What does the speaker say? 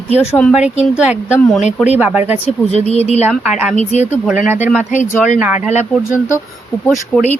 দ্বিতীয় সোমবারে কিন্তু একদম মনে করেই বাবার কাছে পুজো দিয়ে দিলাম। আর আমি যেহেতু ভোলানাথের মাথায় জল না ঢালা পর্যন্ত উপোস করেই